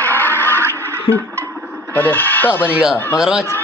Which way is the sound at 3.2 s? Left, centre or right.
Centre.